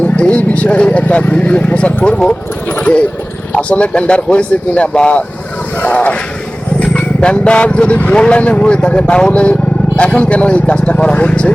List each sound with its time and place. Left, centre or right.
0.0 s speech: left
3.5 s speech: left